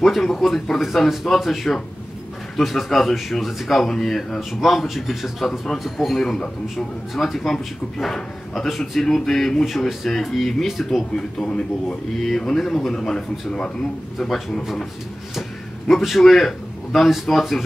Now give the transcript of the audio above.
Потім виходить парадоксальна ситуація, що хтось розказує, що зацікавлені, щоб лампочок більше списати, насправді це повна ерунда, тому що ціна тих лампочок копійки. А те, що ці люди мучилися і в місті толку від того не було, і вони не могли нормально функціонувати, ну це бачили, напевно, всі. Ми почали в даній ситуації вже.